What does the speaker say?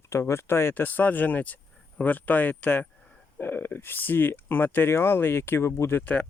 Тобто вертаєте саджанець, вертаєте всі матеріали, які ви будете.